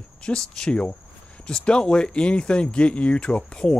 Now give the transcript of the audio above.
Just chill. Just don't let anything get you to a point.